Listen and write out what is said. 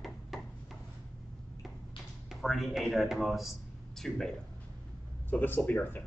For any eta at most 2 beta. So this will be our theorem.